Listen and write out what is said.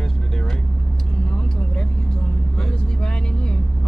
For the day, right? No, I'm doing whatever you doing. As long as we riding in here.